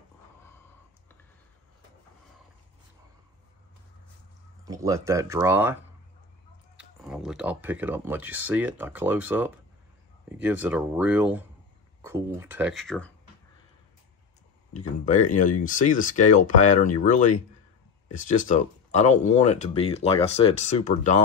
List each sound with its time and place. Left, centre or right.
4.6 s speech: centre
6.8 s speech: centre
15.0 s speech: left